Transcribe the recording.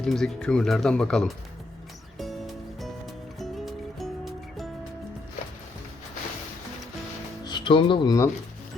Elimizdeki kömürlerden bakalım. Stoğumda bulunan